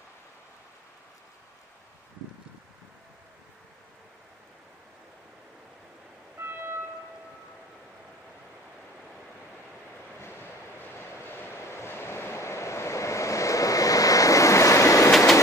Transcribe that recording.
(no speech)